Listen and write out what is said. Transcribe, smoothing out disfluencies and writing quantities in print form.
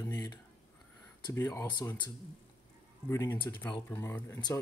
Need to be also into booting into developer mode. And so